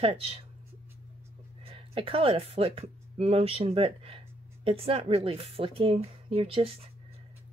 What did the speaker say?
Touch. I call it a flick motion, but it's not really flicking. You're just